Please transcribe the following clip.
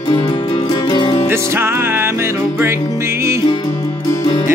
This time it'll break me.